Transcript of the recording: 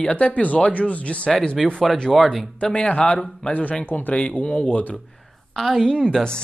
E até episódios de séries meio fora de ordem, também é raro, mas eu já encontrei um ou outro. Ainda